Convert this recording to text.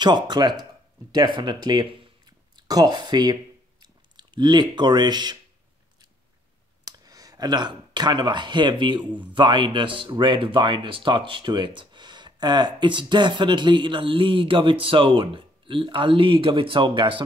Chocolate, definitely. Coffee, licorice, and a kind of a heavy vinous, red vinous touch to it. It's definitely in a league of its own. A league of its own, guys.